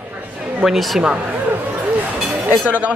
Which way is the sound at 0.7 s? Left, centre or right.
Centre.